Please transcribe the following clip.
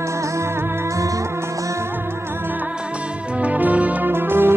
(no speech)